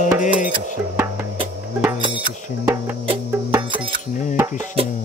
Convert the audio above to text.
Hare Krishna, Krishna Krishna.